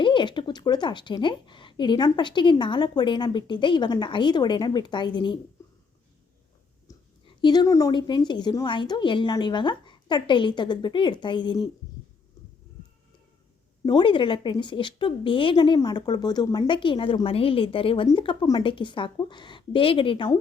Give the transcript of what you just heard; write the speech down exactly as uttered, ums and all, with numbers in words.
ಎಷ್ಟು ಕೂತ್ಕೊಳ್ಳುತ್ತೋ ಅಷ್ಟೇ ಇಡಿ. ನಾನು ಫಸ್ಟಿಗೆ ನಾಲ್ಕು ವಡೆನ ಬಿಟ್ಟಿದ್ದೆ, ಇವಾಗ ನಾನು ಐದು ವಡೆನ ಬಿಡ್ತಾಯಿದ್ದೀನಿ. ಇದನ್ನು ನೋಡಿ ಫ್ರೆಂಡ್ಸ್, ಇದನ್ನು ಆಯಿತು. ಎಲ್ಲನೂ ಇವಾಗ ತಟ್ಟೆಯಲ್ಲಿ ತೆಗೆದುಬಿಟ್ಟು ಇಡ್ತಾಯಿದ್ದೀನಿ. ನೋಡಿದ್ರಲ್ಲ ಫ್ರೆಂಡ್ಸ್, ಎಷ್ಟು ಬೇಗನೆ ಮಾಡ್ಕೊಳ್ಬೋದು. ಮಂಡಕ್ಕಿ ಏನಾದರೂ ಮನೆಯಲ್ಲಿದ್ದರೆ ಒಂದು ಕಪ್ಪು ಮಂಡಕ್ಕಿ ಸಾಕು, ಬೇಗನೆ ನಾವು.